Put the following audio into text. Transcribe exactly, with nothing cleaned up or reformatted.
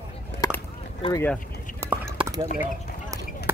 Here we go. Yep, now.